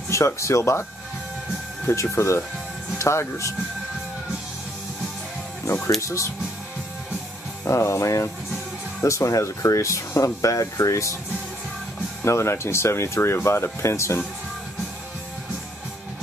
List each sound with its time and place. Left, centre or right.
0.1 s speech: left
1.9 s speech: left
5.9 s speech: left
7.6 s speech: left
12.2 s speech: left